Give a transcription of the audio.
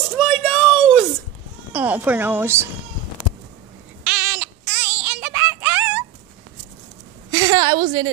My nose! Oh, poor nose. And I am the best. I was in it.